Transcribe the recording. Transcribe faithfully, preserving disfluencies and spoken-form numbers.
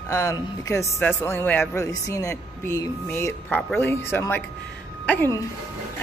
Um, because that's the only way I've really seen it be made properly. So I'm like, I can, I